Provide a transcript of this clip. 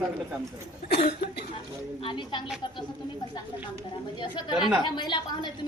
चांगलं काम करतात. आम्ही चांगलं करतो असं तुम्ही पण चांगलं काम करा. म्हणजे असं करा, करणार. ह्या महिला पाहून तुम्ही.